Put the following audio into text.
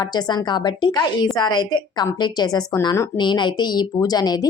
చేశాను కాబట్టి ఇంకా ఈసారి అయితే కంప్లీట్ చేసేసుకున్నాను. నేనైతే ఈ పూజ అనేది.